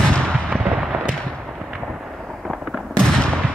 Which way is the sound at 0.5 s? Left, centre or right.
Right.